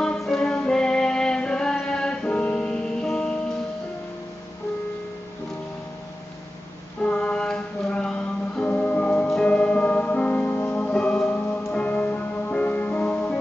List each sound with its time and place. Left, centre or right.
0.2 s music: centre
7.0 s music: centre